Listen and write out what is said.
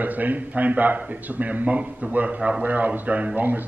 13, came back, it took me a month to work out where I was going wrong as